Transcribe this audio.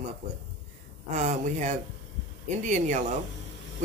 Up with. We have Indian yellow.